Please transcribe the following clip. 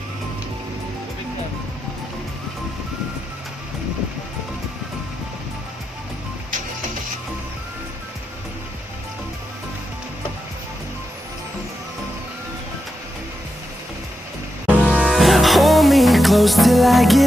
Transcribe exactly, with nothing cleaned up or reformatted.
Hold me close till I get.